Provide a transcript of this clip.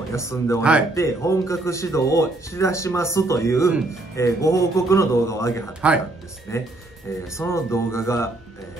休んでおられて、本格指導をしだしますという、ご報告の動画を上げはったんですね。その動画が、